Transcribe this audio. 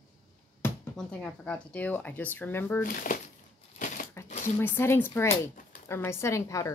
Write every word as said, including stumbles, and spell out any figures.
One thing I forgot to do, I just remembered, I have to do my setting spray or my setting powder.